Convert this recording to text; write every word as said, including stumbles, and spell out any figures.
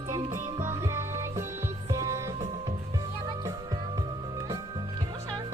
Ти пограється.